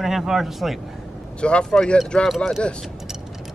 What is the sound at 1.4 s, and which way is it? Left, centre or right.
Speech, left.